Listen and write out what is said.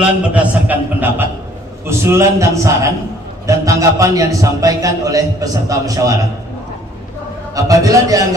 Berdasarkan pendapat, usulan dan saran dan tanggapan yang disampaikan oleh peserta musyawarah. Apabila dianggap